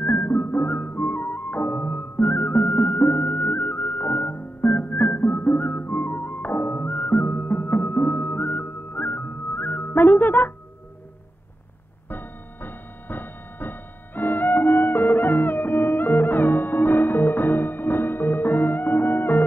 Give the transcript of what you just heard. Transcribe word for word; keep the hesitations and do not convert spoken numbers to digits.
മണിയൻ ചേട്ടാ.